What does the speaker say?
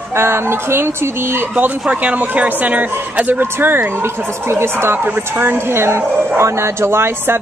He came to the Baldwin Park Animal Care Center as a return because his previous adopter returned him on July 7th.